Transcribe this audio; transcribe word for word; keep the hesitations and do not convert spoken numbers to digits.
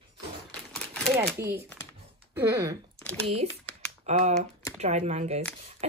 But yeah, these, these are dried mangoes. I